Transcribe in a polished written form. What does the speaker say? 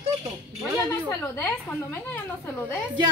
Tuto. Oye, no se lo des, cuando venga ya no se lo des. Ya.